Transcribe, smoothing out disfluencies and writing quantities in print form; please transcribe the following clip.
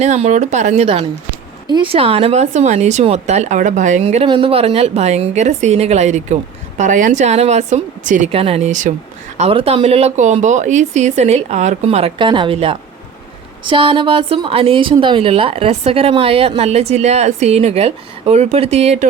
നമ്മളോട് പറഞ്ഞതാണ്. ഈ ഷാനവാസും അനീഷും ഒത്താൽ അവിടെ ഭയങ്കരമെന്ന് പറഞ്ഞാൽ ഭയങ്കര സീനുകളായിരിക്കും. പറയാൻ ഷാനവാസും ചിരിക്കാൻ അനീഷും. അവർ തമ്മിലുള്ള കോംബോ ഈ സീസണിൽ ആർക്കും മറക്കാനാവില്ല. ഷാനവാസും അനീഷും തമ്മിലുള്ള രസകരമായ നല്ല ചില സീനുകൾ ഉൾപ്പെടുത്തിയിട്ടുള്ള.